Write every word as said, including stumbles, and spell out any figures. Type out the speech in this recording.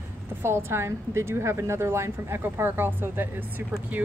The fall time. They do have another line from Echo Park also that is super cute.